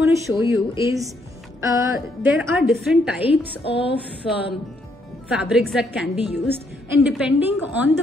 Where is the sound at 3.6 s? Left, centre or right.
Left.